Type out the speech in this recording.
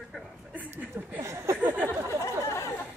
Her office.